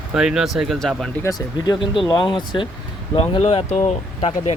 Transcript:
Marina cycle Japan, ঠিক আছে। Video কিন্তু লং হচ্ছে, লং হলেও এত টাকা দিয়ে।